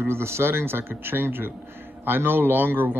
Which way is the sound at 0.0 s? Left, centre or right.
Right.